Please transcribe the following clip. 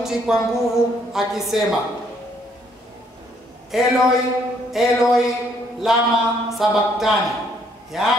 Kwa nguvu akisema, Eloi, Eloi, lama sabaktani, yaani.